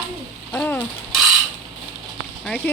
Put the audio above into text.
เออ ไหน